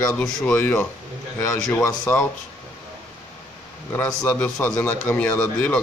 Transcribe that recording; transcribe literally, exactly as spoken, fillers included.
Do show aí, ó. Reagiu ao assalto. Graças a Deus fazendo a caminhada dele, ó.